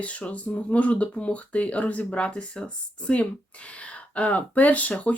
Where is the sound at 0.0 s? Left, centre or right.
Left.